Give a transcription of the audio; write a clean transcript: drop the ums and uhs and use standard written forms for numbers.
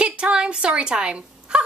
Kid time, story time.